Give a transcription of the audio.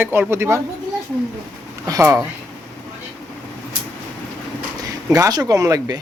অল্প দিবা। অল্প দিলে সুন্দর। হ্যাঁ, ঘাসও কম লাগবে।